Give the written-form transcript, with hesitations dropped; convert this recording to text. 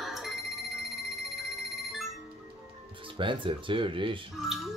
Expensive too, jeez.